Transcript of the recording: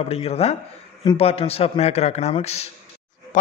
அப்படிங்கிறதான் importance of macro economics.